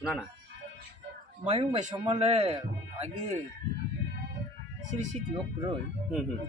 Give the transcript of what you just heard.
Nana. Mayung bai somale agi sri siti o kwrwi.